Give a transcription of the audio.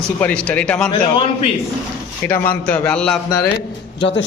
Superstar, এটা মানতে হবে। One piece. এটা মানতে হবে। আল্লাহ আপনারে যথেষ্ট।